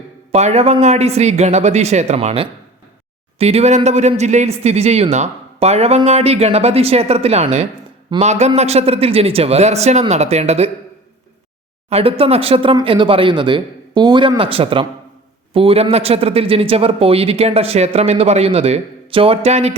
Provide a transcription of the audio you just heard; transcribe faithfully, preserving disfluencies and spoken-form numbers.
പഴവങ്ങാടി ശ്രീ ഗണപതി ക്ഷേത്രമാണ്. തിരുവനന്തപുരം ജില്ലയിൽ സ്ഥിതി ചെയ്യുന്ന പഴവങ്ങാടി ഗണപതി ക്ഷേത്രത്തിലാണ് മകം നക്ഷത്രത്തിൽ ജനിച്ചവർ ദർശനം നടത്തേണ്ടത്. അടുത്ത നക്ഷത്രം എന്ന് പറയുന്നത് പൂരം നക്ഷത്രം. പൂരം നക്ഷത്രത്തിൽ ജനിച്ചവർ പോയിരിക്കേണ്ട ക്ഷേത്രം എന്ന് പറയുന്നത് ചോറ്റാനിക്കര.